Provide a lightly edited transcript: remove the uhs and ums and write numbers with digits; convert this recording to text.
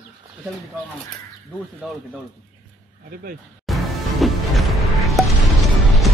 उछल के दिखाओ, हाँ दूर से दौड़ के, दौड़ के। अरे भाई।